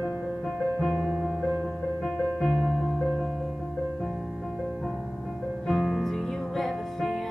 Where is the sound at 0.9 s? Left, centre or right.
Centre.